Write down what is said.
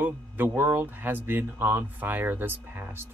The world has been on fire this past